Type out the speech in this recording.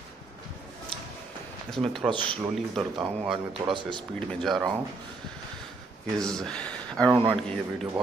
ऐसे मैं थोड़ा स्लोली उतरता हूँ, आज मैं थोड़ा सा स्पीड में जा रहा हूँ। Is I don't want कि ये वीडियो बहुत।